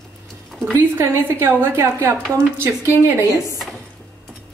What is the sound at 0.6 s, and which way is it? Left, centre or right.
A woman's voice, right.